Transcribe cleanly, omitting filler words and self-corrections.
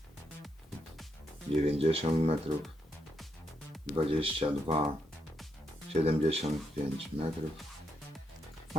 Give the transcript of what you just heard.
90 metrów, 22, 75 metrów.